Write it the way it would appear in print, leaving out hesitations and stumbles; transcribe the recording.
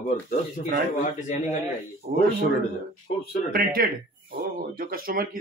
जबरदस्त। इसकी शलवार डिजाइनिंग वाली आई है। खूबसूरत डिजाइन, खूबसूरत। प्रिंटेड। ओहो, जो कस्टमर की।